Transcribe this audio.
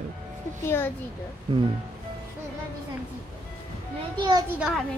是第二季的。嗯。是那第三季的，连第二季都还没。